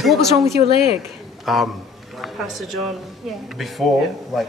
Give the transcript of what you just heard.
What was wrong with your leg? Pastor John. Yeah. Before, like.